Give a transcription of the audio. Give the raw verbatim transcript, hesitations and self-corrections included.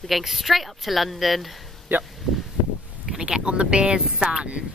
We're going straight up to London. Yep. Gonna get on the beer's sun.